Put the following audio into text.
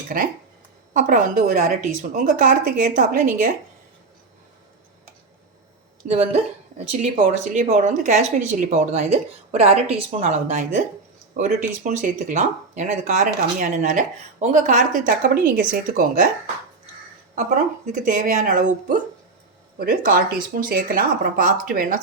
சேர்க்குறேன். அப்புறம் வந்து ஒரு அரை டீஸ்பூன் உங்கள் காரத்துக்கு ஏற்றாப்புல நீங்கள் இது வந்து சில்லி பவுடர் வந்து காஷ்மீரி சில்லி பவுடர் தான் இது. ஒரு அரை டீஸ்பூன் அளவு தான் இது. ஒரு டீஸ்பூன் சேர்த்துக்கலாம். ஏன்னா இது காரம் கம்மியானதுனால உங்கள் காரத்துக்கு தக்கபடி நீங்கள் சேர்த்துக்கோங்க. அப்புறம் இதுக்கு தேவையான அளவு உப்பு ஒரு கால் டீஸ்பூன் சேர்க்கலாம். அப்புறம் பார்த்துட்டு வேணால்.